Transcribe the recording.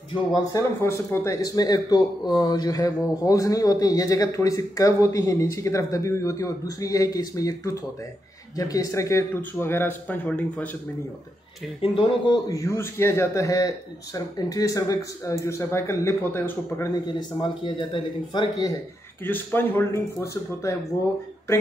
जो वालसेलम फोर्सेप होता है इसमें एक तो जो है वो होल्स नहीं होते हैं, ये जगह थोड़ी सी कर्व होती है, नीचे की तरफ दबी हुई होती है, और दूसरी ये है कि इसमें ये टूथ होता है, जबकि इस तरह के टूथ्स वगैरह sponge holding forceps में नहीं होते। इन दोनों को यूज़ किया जाता है एंटीरियर सर्विक्स जो सर्वाइकल लिप होता है उसको पकड़ने के लिए इस्तेमाल किया जाता है। लेकिन फ़र्क ये है कि जो sponge holding forceps होता है वो।